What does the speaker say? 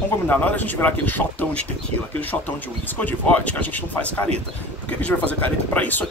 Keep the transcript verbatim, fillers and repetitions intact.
Vamos combinar, na hora de a gente virar aquele shotão de tequila, aquele shotão de uísque ou de vodka, a gente não faz careta. Por que que a gente vai fazer careta pra isso aqui?